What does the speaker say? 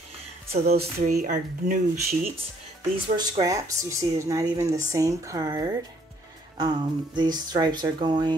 So those three are new sheets. These were scraps. You see there's not even the same card. These stripes are going.